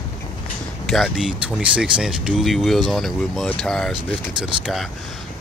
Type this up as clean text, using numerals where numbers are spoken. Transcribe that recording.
Got the 26-inch dually wheels on it with mud tires lifted to the sky.